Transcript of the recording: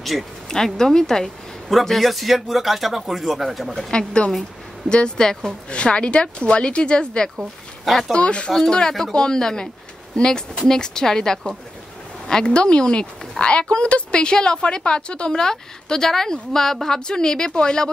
Z. একদমই তাই। পুরো বিয়ের সিজন, পুরো কাজটা আপনার করে দিব আপনার কাছে, আমার কাছে। একদমই। জাস্ট দেখো শাড়িটার কোয়ালিটি, জাস্ট দেখো এত সুন্দর, এত কম দামে। নেক্সট শাড়ি দেখো, একদম ইউনিক। এখন কিন্তু স্পেশাল অফারে পাচ্ছ তোমরা। তো যারা ভাবছো নেবে পয়লা।